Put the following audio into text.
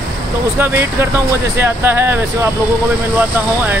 तो उसका वेट करता हूँ, वो जैसे आता है वैसे आप लोगों को भी मिलवाता हूँ। एंड।